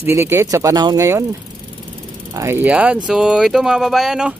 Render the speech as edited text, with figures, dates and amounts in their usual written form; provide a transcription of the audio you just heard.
Delicate sa panahon ngayon. Ayan, so ito mga babayan, no.